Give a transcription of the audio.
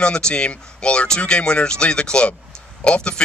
On the team, while her two game winners lead the club. Off the field.